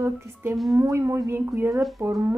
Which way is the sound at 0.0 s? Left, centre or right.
Right.